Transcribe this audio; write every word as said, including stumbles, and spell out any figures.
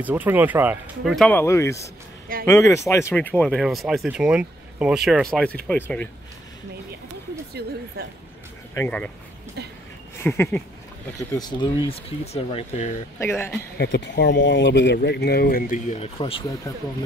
So which one we gonna try? We were talking about Louis. Yeah, maybe we'll get a slice from each one. If they have a slice each one, and we'll share a slice each place, maybe. Maybe. I think we just do Louis though. And Grotto. Look at this Louis Pizza right there. Look at that. Got the parm on, a little bit of the oregano and the uh, crushed red pepper on there.